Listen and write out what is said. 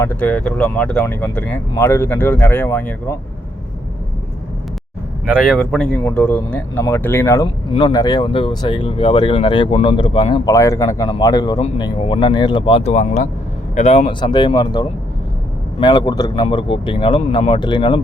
மாட்டு திருவிழா மாட்டு தாவணிக்கு வந்துருங்க. மாடுகள் கன்றுகள் நிறைய வாங்கியிருக்கிறோம். நிறைய விற்பனைக்கும் கொண்டு வருவோங்க. நம்மகிட்ட இல்லைனாலும் இன்னும் நிறைய வந்து விவசாயிகள் வியாபாரிகள் நிறைய கொண்டு வந்திருப்பாங்க. பலாயிரக்கணக்கான மாடுகள் வரும். நீங்கள் ஒன்றா நேரில் பார்த்து வாங்கலாம். ஏதாவது சந்தேகமாக இருந்தாலும் மேலே கொடுத்துருக்க நம்பருக்கு கூப்பிட்டிங்கனாலும் நம்ம இல்லைனாலும்.